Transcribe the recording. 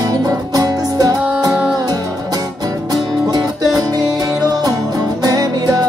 Y no contestas. Cuando te miro no me miras.